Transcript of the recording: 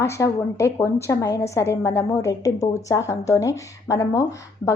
ఆశ ఉంటే కొంచెమైనా సరే మనము రెట్టింపు ఉత్సాహంతోనే మనము.